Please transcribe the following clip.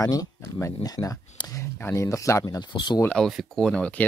يعني لما نحن يعني نطلع من الفصول أو يفكونا وكده.